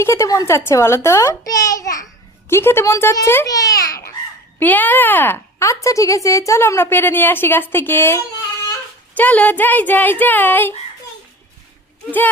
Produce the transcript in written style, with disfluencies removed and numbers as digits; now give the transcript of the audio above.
কি খেতে মন চাচ্ছে বলো তো? কি খেতে মন চাচ্ছে? পেয়ারা। আচ্ছা ঠিক আছে, চলো আমরা পেরে নিয়ে আসি গাছ থেকে। চলো যাই যাই যাই।